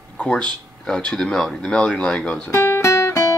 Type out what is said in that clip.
Chords to the melody. The melody line goes.